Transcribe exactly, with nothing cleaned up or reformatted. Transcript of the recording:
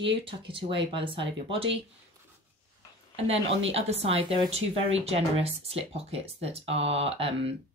You tuck it away by the side of your body. And then on the other side, there are two very generous slip pockets that are um,